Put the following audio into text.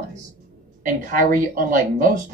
And Kyrie, unlike most